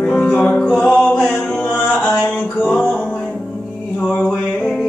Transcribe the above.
You're going, I'm going your way.